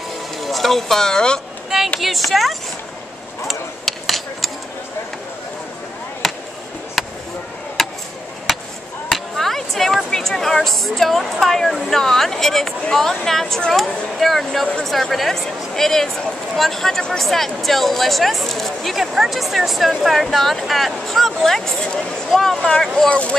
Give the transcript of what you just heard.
Stonefire up. Thank you, Chef. Hi, today we're featuring our Stonefire Naan. It is all natural. There are no preservatives. It is 100% delicious. You can purchase their Stonefire Naan at Publix, Walmart, or